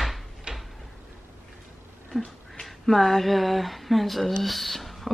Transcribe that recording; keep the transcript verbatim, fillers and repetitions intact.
Maar uh, mijn zus is